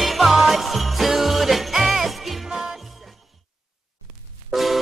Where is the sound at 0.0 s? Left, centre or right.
Centre.